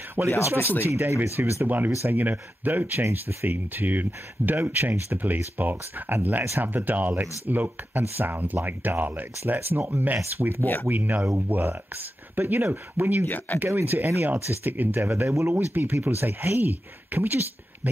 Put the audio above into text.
Well, it was Russell T Davies who was the one who was saying, you know, don't change the theme tune, don't change the police box, and let's have the Daleks look and sound like Daleks. Let's not mess with what we know works. But, you know, when you go into any artistic endeavour, there will always be people who say, hey, can we just